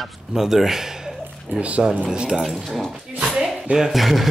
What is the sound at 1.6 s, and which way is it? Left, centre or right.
Speech, right.